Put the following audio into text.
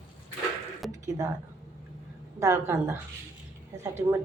मटकी डाळ, डाळ कांदा यासाठी.